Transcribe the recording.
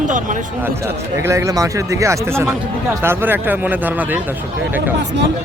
মানে সুন্দর। আচ্ছা আচ্ছা, এগুলা মাংসের দিকে আসতেছে না। মাংসের দিকে আসতেছে। তারপরে একটা মনে ধারণা দিই দর্শককে, এটা কেমন? 5 মণ।